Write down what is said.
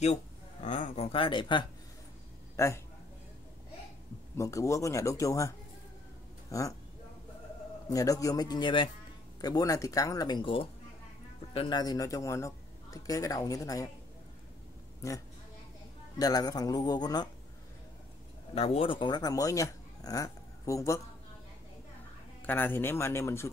Du. Đó, còn khá là đẹp ha. Đây, một cái búa của nhà Đốt Chu ha. Đó. Nhà Đốt Chu made in Japan. Cái búa này thì cắn là bằng gỗ. Trên đây thì nói chung là nó thiết kế cái đầu như thế này nha. Đây là cái phần logo của nó. Đầu búa thì còn rất là mới nha. Đó, vuông vức. Cái này thì nếu mà anh em mình sưu